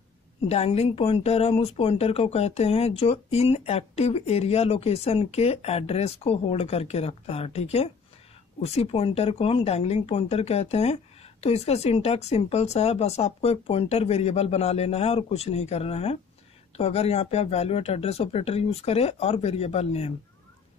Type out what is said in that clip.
Dangling pointer हम उस pointer को कहते हैं जो inactive area location के एड्रेस को होल्ड करके रखता है, ठीक है। उसी पॉइंटर को हम डैंगलिंग पॉइंटर कहते हैं। तो इसका सिंटैक्स सिंपल सा है, बस आपको एक पॉइंटर वेरिएबल बना लेना है और कुछ नहीं करना है। तो अगर यहाँ पे आप value at address operator use करें और वेरिएबल नेम।